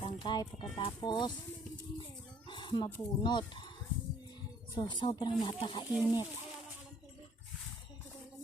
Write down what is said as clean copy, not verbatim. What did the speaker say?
Tangkay pagkatapos mabunot. So, sobrang napakainit.